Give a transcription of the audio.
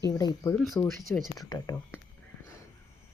ഇവിടെ ഇപ്പോഴും സൂക്ഷിച്ചു വെച്ചിട്ടുണ്ട് കേട്ടോ.